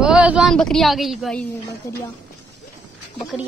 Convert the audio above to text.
ओ बकरी आ गई गाइस, बकरियां बकरी।